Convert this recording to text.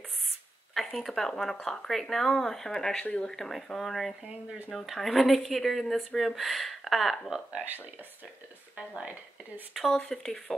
It's, I think, about 1 o'clock right now. I haven't actually looked at my phone or anything. There's no time indicator in this room. Well, actually, yes, there is. I lied. It is 12:54.